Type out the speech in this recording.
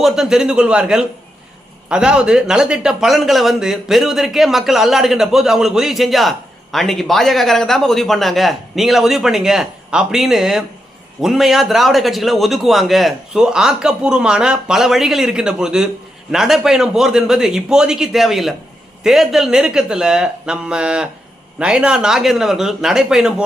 ஒவ்வொருத்தரும் தெரிந்து கொள்வார்கள். அதாவது நலத்திட்ட பலன்களை வந்து பெறுவதற்கே மக்கள் அல்லாடுகின்ற போது அவங்களுக்கு உதவி செஞ்சா அன்னைக்கு பாஜக காரங்க தான் உதவி பண்ணாங்க, நீங்களா உதவி பண்ணீங்க அப்படின்னு உண்மையா திராவிட கட்சிகளை ஒதுக்குவாங்க. ஸோ ஆக்கப்பூர்வமான பல வழிகள் இருக்கின்ற பொழுது நடைப்பயணம் போறது என்பது இப்போதைக்கு தேவையில்லை. தேர்தல் நெருக்கத்தில் நம்ம நயினார் நாகேந்திரன் அவர்கள் நடைப்பயணம்.